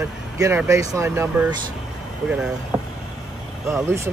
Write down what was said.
Get our baseline numbers. We're gonna loosen